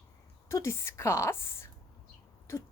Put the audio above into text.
To discuss, to